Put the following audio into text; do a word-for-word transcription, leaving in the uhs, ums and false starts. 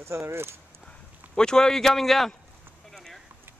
What's on the roof? Which way are you coming down? Come down here.